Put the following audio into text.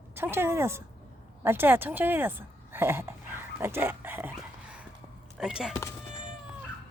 청청이 어디 갔어? 말자야, 청청이 어디 갔어? 말자야, 말자야.